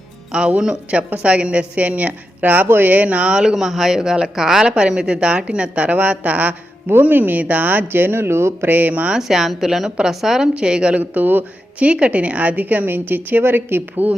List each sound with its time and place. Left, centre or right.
0.3 s a woman's voice: centre; by 2.6 s right
2.6 s speech: right
2.9 s a woman's voice: right
3.3 s a woman's voice: centre; by 8.7 s right
8.7 s speech: right
9.1 s a woman's voice: centre
10.9 s speech: right
11.8 s a woman's voice: right